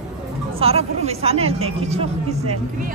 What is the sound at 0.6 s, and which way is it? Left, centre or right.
Speech, right.